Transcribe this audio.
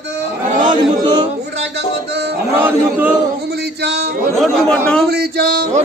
అమరావతి ముద్దు, మూడు రాజధానులు వద్దు, అమరావతి ముద్దు, భూములు ఇచ్చాం, రోడ్లు పడ్డాం, భూములు ఇచ్చాం.